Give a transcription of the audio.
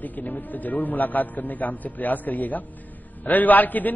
के निमित्त जरूर मुलाकात करने का हमसे प्रयास करिएगा। रविवार के दिन।